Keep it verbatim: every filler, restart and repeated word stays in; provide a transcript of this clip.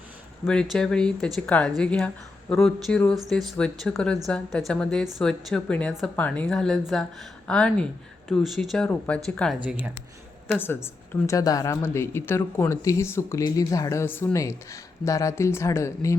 वेळच्या वेळी त्याची काळजी घ्या. रोजची रोज ते स्वच्छ करत जा, त्याच्यामध्ये स्वच्छ पिण्याचं पाणी घालत जा आणि तुळशीच्या रोपाची काळजी घ्या. तसंच तुमच्या दारामध्ये इतर कोणतीही सुकलेली झाडं असू नयेत. दारातील झाडं नेहमी.